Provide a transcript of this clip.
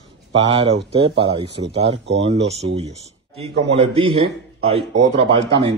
Para usted, para disfrutar con los suyos. Y como les dije, hay otro apartamento.